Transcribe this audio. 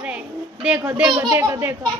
देखो देखो देखो देखो।